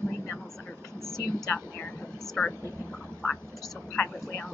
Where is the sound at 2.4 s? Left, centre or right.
Left.